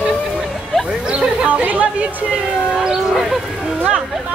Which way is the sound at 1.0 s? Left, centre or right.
Right.